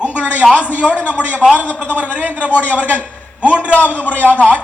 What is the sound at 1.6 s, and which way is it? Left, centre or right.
Speech, left.